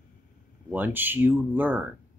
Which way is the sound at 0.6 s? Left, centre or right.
Centre.